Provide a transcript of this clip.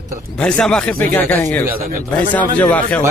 भैंसा वाक़े पे क्या कहेंगे? भैंसा जो वाक़या।